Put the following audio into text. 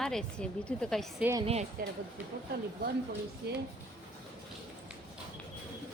મારે છે, બીજું તો કંઈ છે નહીં. અત્યારે બધું ટોટલી બંધ પડ્યું છે.